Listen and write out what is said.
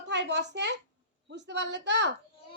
কোথায় বসে বুঝতে পারলে তো?